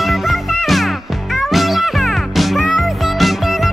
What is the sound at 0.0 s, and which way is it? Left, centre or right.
Music, centre.